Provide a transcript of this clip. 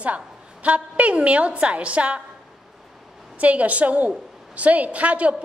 上，它并没有宰杀这个生物，所以它就。